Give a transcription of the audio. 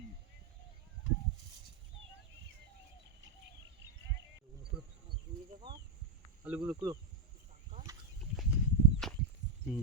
আলুগুলো কুড়ো।